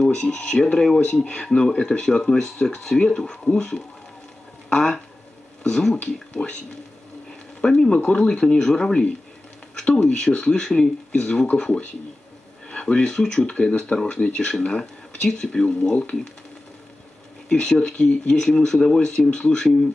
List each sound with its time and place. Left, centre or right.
0.0 s speech: centre
5.6 s speech: centre
6.4 s speech: left
7.6 s speech: centre
17.5 s speech: left